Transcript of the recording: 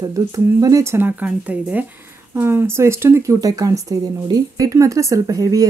ತುಂಬಾನೇ ಚೆನ್ನಾಗಿ ಕಾಣ್ತಾ ಇದೆ. ಸೊ ಎಷ್ಟೊಂದು ಕ್ಯೂಟಾಗಿ ಕಾಣಿಸ್ತಾ ಇದೆ ನೋಡಿ. ವೇಟ್ ಮಾತ್ರ ಸ್ವಲ್ಪ ಹೆವಿ.